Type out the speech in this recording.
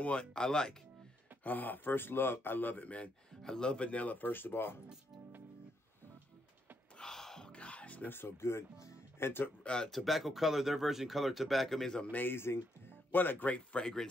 What I like. First love. I love it, man. I love vanilla, first of all. Oh, God, it smells so good. And tobacco color, their version color tobacco is amazing. What a great fragrance.